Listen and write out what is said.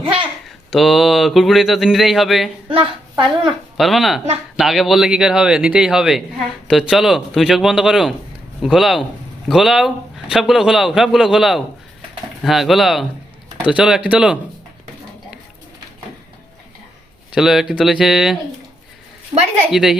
হ্যাঁ। তো কুরকুরে তো নিতেই হবে। না, পারবো না। পারবো না? না। না, আগে বললে কি করে হবে, নিতেই হবে। হ্যাঁ। তো চলো, তুমি চোখ বন্ধ করো, ঘোলাও ঘোলাও, সবগুলো ঘোলাও, সবগুলো ঘোলাও, হ্যাঁ ঘোলাও। তো চলো একটি তোলো, চলো একটি তুলেছে। বাড়ি যাই। কি দেখি।